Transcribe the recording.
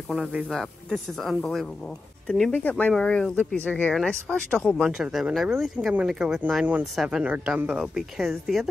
One of these up. This is unbelievable. The new Makeup by Mario lippies are here, and I swatched a whole bunch of them, and I really think I'm going to go with 917 or Dumbo because the other